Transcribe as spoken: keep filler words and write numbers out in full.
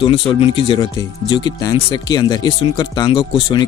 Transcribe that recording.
दोनों सोल की जरूरत है जो कि तांग सेक्ट के अंदर। ये सुनकर तांगो खुश होने।